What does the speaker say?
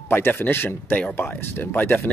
By definition, they are biased, and by definition,